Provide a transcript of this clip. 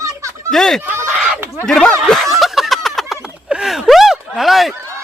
Gi! Gi na ba? Woo! Nanay!